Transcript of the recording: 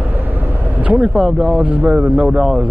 $25 is better than no dollars.